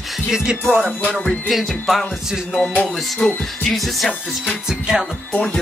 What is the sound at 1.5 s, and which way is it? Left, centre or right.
Speech, centre.